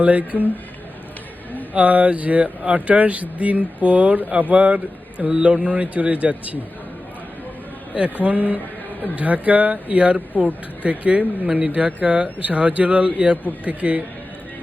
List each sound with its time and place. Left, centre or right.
0.0 s speech: right
1.7 s speech: right
8.2 s speech: right